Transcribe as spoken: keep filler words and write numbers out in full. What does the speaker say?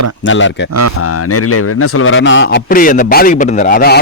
நல்லா இருக்கு. நேரில் இவர் என்ன சொல்ல வர்றாருன்னா, அப்படி அந்த பாதிக்கப்பட்டிருந்தார். அதாவது.